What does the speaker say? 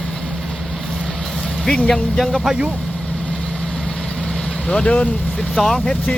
วิ่งยังกับพายุ ตัวเดิน 12 HT.